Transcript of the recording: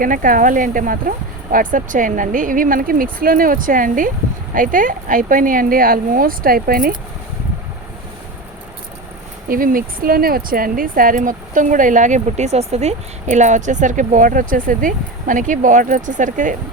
ఎవరికైనా కావాలి అంటే మాత్రం వాట్సాప్ చేయండి అండి. ఇవి మనకి మిక్స్లోనే వచ్చాయండి. అయితే అయిపోయినాయి అండి, ఆల్మోస్ట్ అయిపోయినాయి. ఇవి మిక్స్లోనే వచ్చాయండి. శారీ మొత్తం కూడా ఇలాగే బుట్టీస్ వస్తుంది. ఇలా వచ్చేసరికి బార్డర్ వచ్చేసింది మనకి. బార్డర్ వచ్చేసరికి.